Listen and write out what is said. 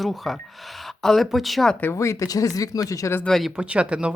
Розруха. Але почати вийти через вікно чи через двері, почати нове.